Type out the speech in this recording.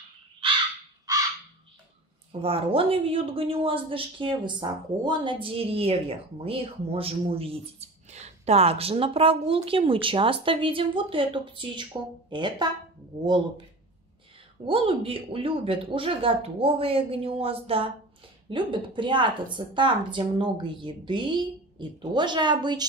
Вороны вьют гнездышки высоко на деревьях, мы их можем увидеть. Также на прогулке мы часто видим вот эту птичку. Это голубь. Голуби любят уже готовые гнезда, любят прятаться там, где много еды, и тоже обычно.